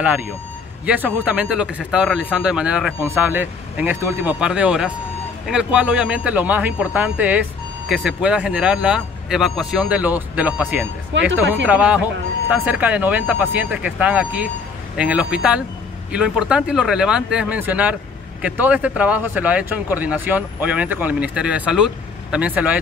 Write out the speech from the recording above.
Y eso es justamente lo que se ha estado realizando de manera responsable en este último par de horas, en el cual obviamente lo más importante es que se pueda generar la evacuación de los pacientes. Esto es un trabajo, están cerca de 90 pacientes que están aquí en el hospital, y lo importante y lo relevante es mencionar que todo este trabajo se lo ha hecho en coordinación, obviamente, con el Ministerio de Salud, también se lo ha hecho.